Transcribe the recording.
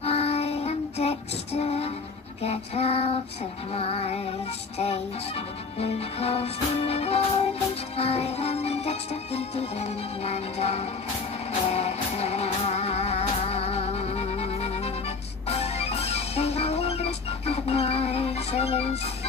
I am Dexter, get out of my state. Who calls you are a ghost? I am Dexter, DDM Mandar. Get out. They are all the best, comfort my solos.